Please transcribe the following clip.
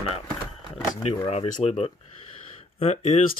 Out. It's newer, obviously, but that is